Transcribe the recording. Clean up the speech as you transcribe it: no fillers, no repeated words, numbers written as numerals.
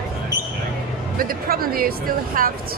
But the problem is you still have